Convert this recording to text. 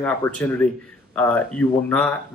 Opportunity. You will not.